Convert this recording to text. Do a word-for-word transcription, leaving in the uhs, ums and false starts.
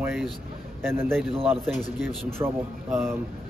Ways, and then they did a lot of things that gave us some trouble. Um,